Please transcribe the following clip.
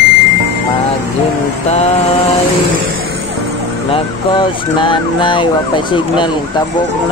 Maghintay. Nakos nanay, wapay signal, tabok.